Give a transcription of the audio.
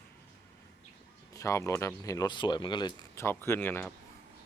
ชอบรถครับ เห็นรถสวยมันก็เลยชอบขึ้นกันนะครับ